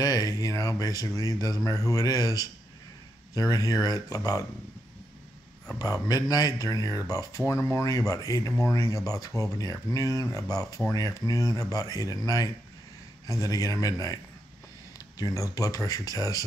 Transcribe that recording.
Day, you know, basically, it doesn't matter who it is. They're in here at about midnight. They're in here at about 4 in the morning, about 8 in the morning, about 12 in the afternoon, about 4 in the afternoon, about 8 at night, and then again at midnight, doing those blood pressure tests.